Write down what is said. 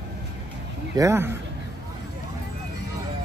Yeah.